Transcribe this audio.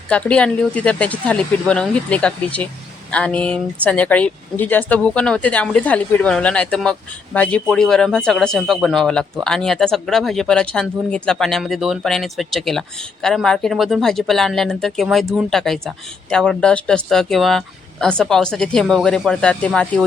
काकडी आणली होती तर त्याची थालीपीठ बनवून घेतले काकडीचे. आणि संध्याकाळी म्हणजे जास्त भूक नव्हते, त्यामुळे थालीपीठ बनवलं, नाही तर मग भाजी पोळी वरण भात सगळा स्वयंपाक बनवावा लागतो. आणि आता सगळा भाजीपाला छान धुवून घेतला पाण्यामध्ये, दोन पाण्याने स्वच्छ केला, कारण मार्केटमधून भाजीपाला आणल्यानंतर केव्हाही धुवून टाकायचा. त्यावर डस्ट असतं किंवा असं पावसाचे थेंब वगैरे पडतात, ते माती.